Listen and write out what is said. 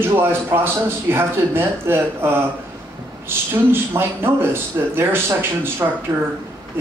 Individualized process, you have to admit that students might notice that their section instructor